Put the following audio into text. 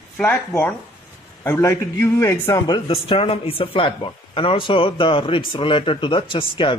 Flat bone, I would like to give you an example. The sternum is a flat bone, and also the ribs related to the chest cavity.